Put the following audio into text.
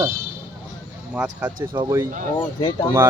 মাছ খাচ্ছে সব ওই তোমার।